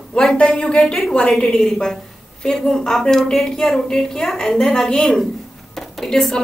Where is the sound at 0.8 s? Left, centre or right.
Centre.